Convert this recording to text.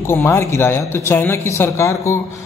को मार गिराया तो चाइना की सरकार को।